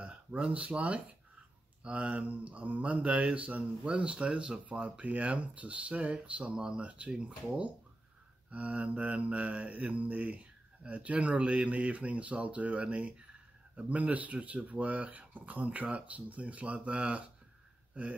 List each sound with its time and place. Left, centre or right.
0.0 s speech: right
8.5 s speech: right